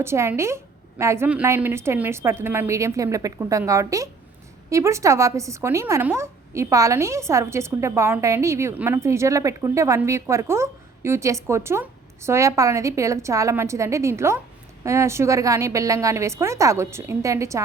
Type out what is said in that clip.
వచ్చాయండి. Maximum 9 minutes 10 minutes పడుతుంది, మనం మీడియం ఫ్లేమ్లో పెట్టుకుంటాం కాబట్టి. ఇప్పుడు స్టవ్ ఆపేసేసుకొని మనము ఈ పాలని సర్వ్ చేసుకుంటే బాగుంటాయండి. ఇవి మనం ఫ్రీజర్లో పెట్టుకుంటే 1 వీక్ వరకు యూజ్ చేసుకోవచ్చు. సోయా పాలు అనేది పిల్లలకు చాలా మంచిదండి. దీంట్లో షుగర్ కానీ బెల్లం కానీ వేసుకొని తాగొచ్చు. ఇంతే అండి.